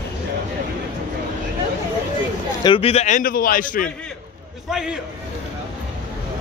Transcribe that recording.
It'll be the end of the live stream. It's right here.